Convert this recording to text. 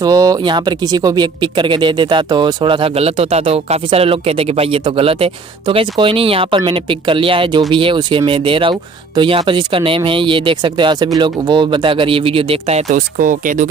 वो यहाँ पर किसी को भी एक पिक करके दे देता तो थोड़ा सा गलत होता, तो काफ़ी सारे लोग कहते कि भाई ये तो गलत है। तो गाइस कोई नहीं, यहाँ पर मैंने पिक कर लिया है, जो भी है उसे मैं दे रहा हूँ। तो यहाँ पर जिसका नेम है ये देख सकते हो आप सभी लोग, वो बता अगर ये वीडियो देखता है तो उसको कह दूँ।